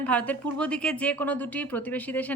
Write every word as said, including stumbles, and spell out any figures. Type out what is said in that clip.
ভারতের পূর্ব দিকে যে কোনো দুটি প্রতিবেশী দেশের।